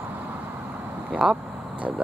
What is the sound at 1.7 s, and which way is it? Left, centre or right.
Speech, right.